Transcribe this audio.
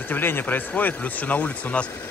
Сопротивление происходит, плюс еще на улице у нас